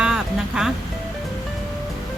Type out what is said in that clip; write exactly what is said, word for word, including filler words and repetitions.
าพนะคะ